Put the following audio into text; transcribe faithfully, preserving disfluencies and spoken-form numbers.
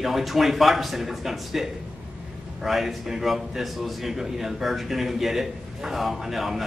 Only twenty-five percent of it's gonna stick, right? It's gonna grow up thistles, it's gonna go, you know, the birds are gonna come get it. Um, I know I'm not.